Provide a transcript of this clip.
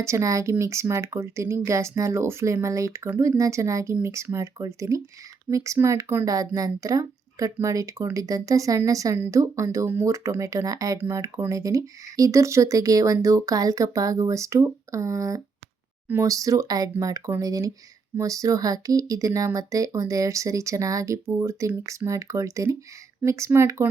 ಚೆನ್ನಾಗಿ ಮಿಕ್ಸ್ ಮಾಡ್ಕೊಳ್ತೀನಿ. ಗ್ಯಾಸ್ನ ಲೋ ಫ್ಲೇಮಲ್ಲೇ ಇಟ್ಕೊಂಡು ಇದನ್ನ ಚೆನ್ನಾಗಿ ಮಿಕ್ಸ್ ಮಾಡ್ಕೊಳ್ತೀನಿ. ಮಿಕ್ಸ್ ಮಾಡ್ಕೊಂಡಾದ ನಂತರ ಕಟ್ ಮಾಡಿ ಇಟ್ಕೊಂಡಿದ್ದಂಥ ಸಣ್ಣ ಸಣ್ಣದು ಒಂದು 3 ಟೊಮೆಟೊನ ಆ್ಯಡ್ ಮಾಡ್ಕೊಂಡಿದ್ದೀನಿ. ಇದ್ರ ಜೊತೆಗೆ ಒಂದು 1/4 ಕಪ್ ಆಗುವಷ್ಟು ಮೊಸರು ಆ್ಯಡ್ ಮಾಡ್ಕೊಂಡಿದ್ದೀನಿ. ಮೊಸರು ಹಾಕಿ ಇದನ್ನು ಮತ್ತೆ ಒಂದೆರಡು ಸರಿ ಚೆನ್ನಾಗಿ ಪೂರ್ತಿ ಮಿಕ್ಸ್ ಮಾಡ್ಕೊಳ್ತೀನಿ. ಮಿಕ್ಸ್ ಮಾಡ್ಕೊಂಡು.